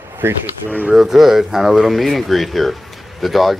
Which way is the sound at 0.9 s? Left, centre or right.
Centre.